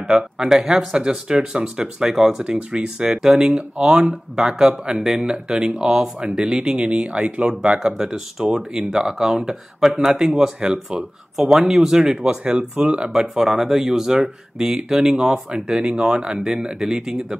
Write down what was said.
And I have suggested some steps like all settings reset, turning on backup and then turning off and deleting any iCloud backup that is stored in the account, but nothing was helpful. For one user it was helpful, but for another user the turning off and turning on and then deleting the